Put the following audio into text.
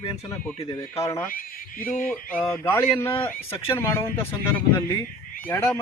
ವೇನ್ಸನ್ನು ಕೊಟ್ಟಿದ್ದೇವೆ. ಕಾರಣ ಇದು ಗಾಳಿಯನ್ನು ಸಕ್ಷನ್ ಮಾಡುವಂಥ ಸಂದರ್ಭದಲ್ಲಿ ಎಡ.